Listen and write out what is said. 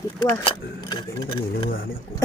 กี่ตัว ตัวแค่นี้ก็มีเนื้อไม่ต้องกลัว